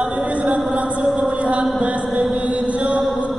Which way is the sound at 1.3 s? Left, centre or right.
Right.